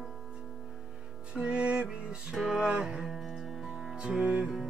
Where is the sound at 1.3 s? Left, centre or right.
Centre.